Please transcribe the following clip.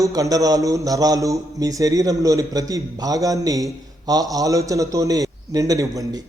కండరాలు, నరాలు, మీ శరీరంలోని ప్రతి భాగాన్ని ఆ ఆలోచనతోనే నిండనివ్వండి.